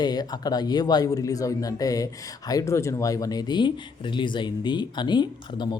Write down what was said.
అక్కడ ఏ వాయువు రిలీజ్ అయిందంటే హైడ్రోజన్ వాయువు అనేది రిలీజ్ అయింది అని అర్థమవుతుంది.